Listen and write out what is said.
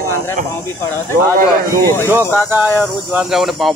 જો કાકા આયા રોજ વાંદરાઓને પાવ.